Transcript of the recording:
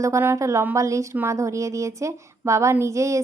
দোকানেও একটা লম্বা লিস্ট মা ধরিয়ে দিয়েছে। বাবা নিজেই।